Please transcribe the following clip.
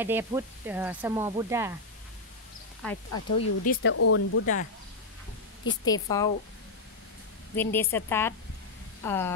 They put small Buddha. I told you this the own Buddha. This they found when they start.